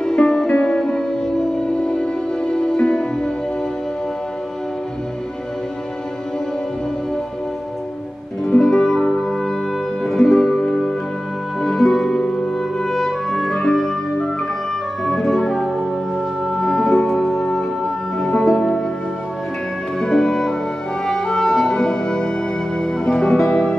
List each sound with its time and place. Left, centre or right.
0.0 s music: centre
8.5 s music: centre
11.6 s music: centre
17.4 s music: centre
20.0 s music: centre